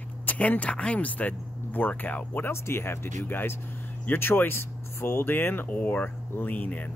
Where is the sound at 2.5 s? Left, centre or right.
Left.